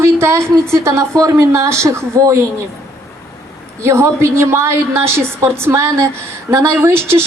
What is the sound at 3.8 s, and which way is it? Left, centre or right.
Speech, right.